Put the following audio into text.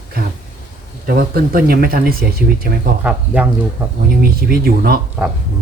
ครับ แต่ว่าเปิ้ลยังไม่ทันได้เสียชีวิตใช่ไหมพ่อ ครับยังอยู่ครับ อ๋อยังมีชีวิตอยู่เนาะ ครับ